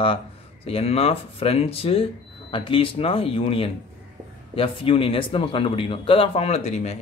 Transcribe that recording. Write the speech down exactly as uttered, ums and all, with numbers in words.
So N of French அட்லீஸ்ட்னா union F union S நம்ம கண்டுபிடிக்கணும். அதான் ஃபார்முலா தெரியுமே.